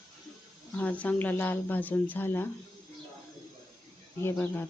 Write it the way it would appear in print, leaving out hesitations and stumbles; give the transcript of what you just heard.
हा चांगला लाल भाजून झाला. हे बघा.